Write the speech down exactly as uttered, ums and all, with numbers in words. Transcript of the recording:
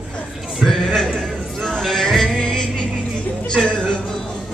There's an angel.